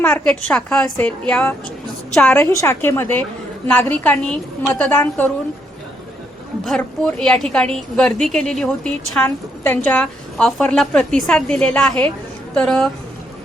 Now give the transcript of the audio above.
Market शाखा असेल, या चारही शाखेमध्ये नागरिकांनी मतदान करून भरपूर या ठिकाणी गर्दी केलेली होती. छान त्यांच्या ऑफरला प्रतिसाद दिलेला आहे. तर.